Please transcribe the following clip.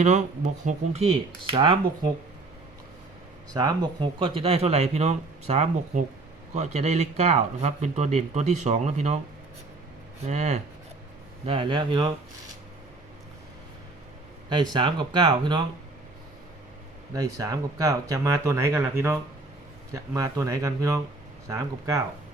พี่น้องบวก6คงที่3บวก6 3บวก6ก็จะได้เท่าไหร่พี่น้อง3บวก6ก็จะได้เลข9นะครับ เป็นตัวเด่นตัวที่2แล้วพี่น้อง ได้แล้วพี่น้อง ได้3กับ9พี่น้อง ได้3กับ9จะมาตัวไหนกันล่ะพี่น้อง จะมาตัวไหนกันพี่น้อง3กับ9